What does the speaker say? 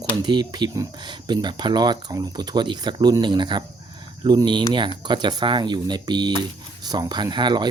คนที่พิมพ์เป็นแบบพระรอดของหลวงปู่ทวดอีกสักรุ่นหนึ่งนะครับ รุ่นนี้เนี่ยก็จะสร้างอยู่ในปี